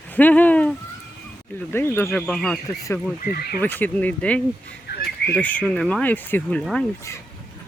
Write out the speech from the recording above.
Людей дуже багато сьогодні. Вихідний день, дощу немає, всі гуляють.